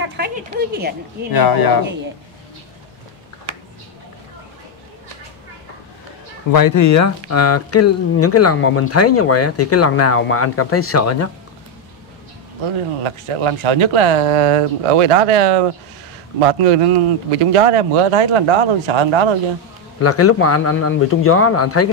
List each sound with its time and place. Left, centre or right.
0.2 s a woman's voice: centre
1.3 s speech: left
6.5 s speech: left
13.0 s speech: right
20.0 s speech: left